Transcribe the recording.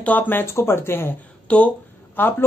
तो आप मैथ्स को पढ़ते हैं। तो आप लोग।